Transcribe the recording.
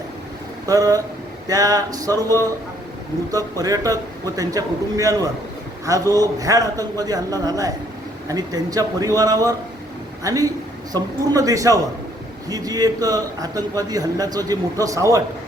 तर त्या सर्व मृतक पर्यटक व त्यांच्या कुटुंबियांवर हा जो भ्याड आतंकवादी हल्ला झाला आहे आणि त्यांच्या परिवारावर आणि संपूर्ण देशावर ही जी एक आतंकवादी हल्ल्याचं जे मोठं सावट.